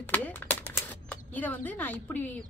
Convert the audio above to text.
இதை வந்து நான் இப்படி